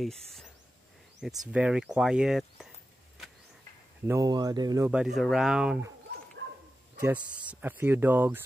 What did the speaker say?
It's very quiet. No, nobody's around. Just a few dogs.